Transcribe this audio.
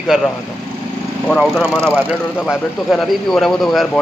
कर रहा था और आउटर हमारा वाइब्रेट हो रहा था। वाइब्रेट तो खैर अभी भी हो रहा है, वो तो खैर।